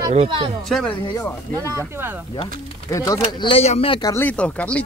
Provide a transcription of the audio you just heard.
Chévere, dije yo. Bien, ya. Entonces le llamé a Carlitos. Carlitos.